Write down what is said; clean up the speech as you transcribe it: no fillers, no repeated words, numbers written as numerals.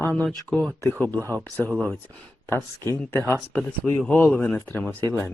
Паночку, тихо благав псиголовець. Та скиньте, гаспиде, свої голови, не втримався й Леміш.